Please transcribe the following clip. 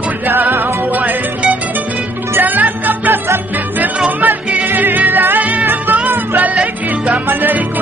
Yanaca Plaza Pedro Malquilla, sombra.